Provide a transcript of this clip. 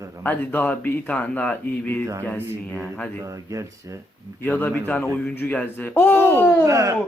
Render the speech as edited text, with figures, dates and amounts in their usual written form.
Hadi daha bir tane daha iyi bir elit gelsin ya. Hadi. Daha gelse Ya da bir tane oyuncu gelse. Oo!